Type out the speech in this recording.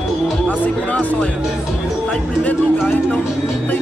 A segurança, olha, está em primeiro lugar, então não tem.